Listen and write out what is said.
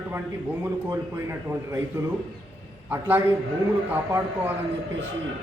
భూములు కోల్పోయినటువంటి రైతులు, అట్లాగే భూములు కాపాడుకోవాలని చెప్పేసి.